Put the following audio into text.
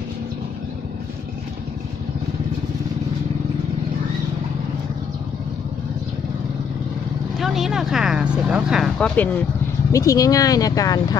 เท่านี้แหละค่ะ เสร็จแล้วค่ะ ก็เป็นวิธีง่ายๆในการท